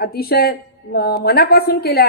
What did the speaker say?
अतिशय मनापासून केल्या.